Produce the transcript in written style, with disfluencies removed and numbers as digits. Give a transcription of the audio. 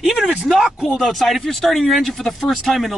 Even if it's not cold outside, if you're starting your engine for the first time in a